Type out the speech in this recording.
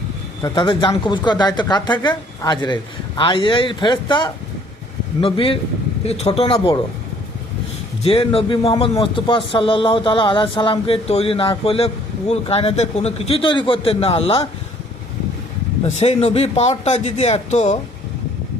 তা তাদের জান কবজ করার দায়িত্ব কার থাকে? আজরাইল। আজরাইল ফেরেশতা নবীর থেকে ছোটো না বড়? যে নবী মোহাম্মদ মোস্তফা সাল্লাহ তালা আলাহ সাল্লামকে তৈরি না করলে কুল কায়নাতে কোনো কিছুই তৈরি করতেন না আল্লাহ, সেই নবীর পাওয়ারটা যদি এত।